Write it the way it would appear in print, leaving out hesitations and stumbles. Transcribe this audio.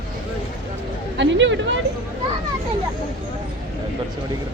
അനിനെ വിടുവാടി. കുറച്ചും കൂടി.